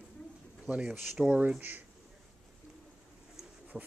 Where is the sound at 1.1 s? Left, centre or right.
Centre.